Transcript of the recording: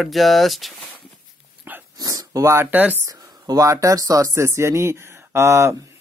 Just water sources, यानी।